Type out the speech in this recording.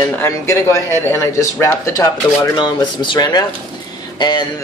And I'm going to go ahead and I just wrap the top of the watermelon with some Saran wrap. And